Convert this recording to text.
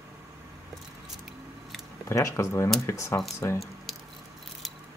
Пряжка с двойной фиксацией.